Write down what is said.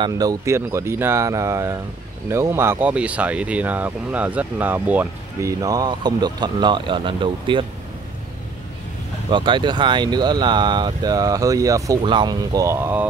Lần đầu tiên của Dina là nếu mà có bị sẩy thì là cũng là rất là buồn vì nó không được thuận lợi ở lần đầu tiên. Và cái thứ hai nữa là hơi phụ lòng của.